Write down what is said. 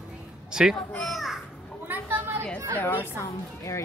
Sí. Yes, there are some areas.